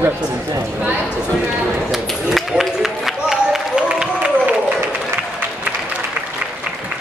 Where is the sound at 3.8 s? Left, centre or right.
Centre.